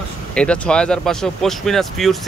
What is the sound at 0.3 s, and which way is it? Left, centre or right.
Speech, centre.